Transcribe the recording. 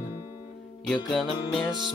You're gonna miss.